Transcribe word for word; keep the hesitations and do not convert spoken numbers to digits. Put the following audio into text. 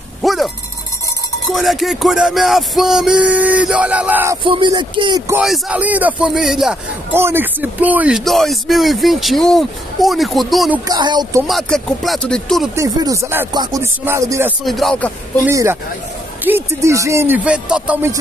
Cuida! Cuida aqui, cuida minha família! Olha lá, família, que coisa linda, família! Onix Plus dois mil e vinte e um, único dono, o carro é automático, é completo de tudo, tem vidros elétricos, ar-condicionado, direção hidráulica, família. Kit de G N V totalmente